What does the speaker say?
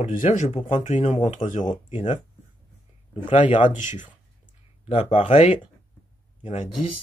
Le deuxième, je peux prendre tous les nombres entre 0 et 9. Donc là, il y aura 10 chiffres. Là, pareil, il y en a 10.